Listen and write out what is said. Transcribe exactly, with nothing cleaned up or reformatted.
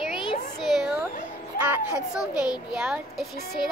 Erie Zoo at Pennsylvania. If you see